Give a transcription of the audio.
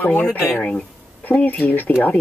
Player pairing. Please use the audio.